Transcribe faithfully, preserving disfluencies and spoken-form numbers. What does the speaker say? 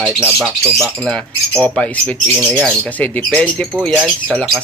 Kahit na back to back na Opa Split Ino yan. Kasi depende po yan sa lakas.